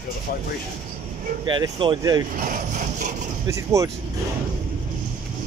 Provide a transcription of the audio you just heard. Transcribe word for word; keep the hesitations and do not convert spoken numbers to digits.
Got the vibrations. Yeah, this floor do. This is wood.